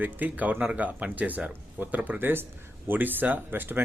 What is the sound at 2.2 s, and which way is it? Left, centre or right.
A man's voice, right.